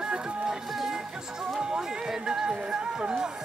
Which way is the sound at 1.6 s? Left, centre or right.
Centre.